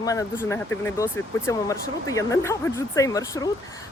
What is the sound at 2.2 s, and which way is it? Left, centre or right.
Speech, centre.